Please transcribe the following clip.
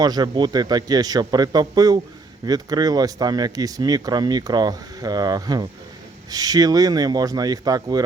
Може бути таке, що притопив, відкрилось там якісь мікро-мікро щілини, можна їх так виразити.